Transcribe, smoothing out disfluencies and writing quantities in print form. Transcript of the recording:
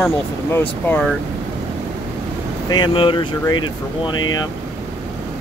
Normal for the most part. Fan motors are rated for 1 amp.